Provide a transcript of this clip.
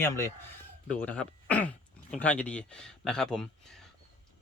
ยมเลย ดูนะครับ ค่อนข้างจะดีนะครับผม